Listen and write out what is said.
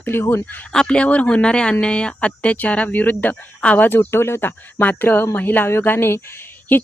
लिहून आपल्यावर होणाऱ्या अन्याय अत्याचाराविरुद्ध आवाज उठवला होता. मात्र महिला आयोगाने ही.